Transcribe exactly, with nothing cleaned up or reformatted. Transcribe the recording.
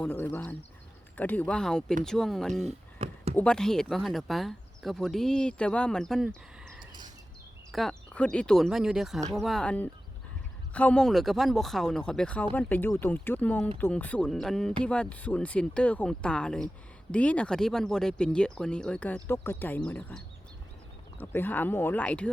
เนาะเอ้ยว่าหั่น ก็ถือว่าเฮาเป็นช่วงอัน อุบัติเหตุว่าหั่นดอกปะก็พอดีแต่ว่ามันเพิ่น ก็คิดอีโตนว่าอยู่เด้อค่ะเพราะว่าอัน เข้ามองเหลือกับพันบ่เข้าเนาะค่ะไปเข้ามันไปอยู่ตรงจุดมองตรงศูนย์อันที่ว่าศูนย์ center ของตาเลย ดีนะคะที่มันบ่ได้เป็นเยอะกว่านี้เอ้ยก็ตกกระใจหมดเลยค่ะ ก็ไปหาหมอหลายเทื่อ